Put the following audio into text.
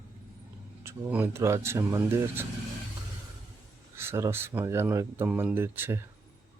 જો મિત્રો, આ છે મંદિર. સરસ મજાનું એકદમ મંદિર છે.